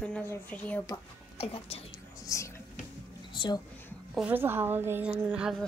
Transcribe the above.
Another video, but I gotta tell you guys a secret. So, over the holidays, I'm gonna have a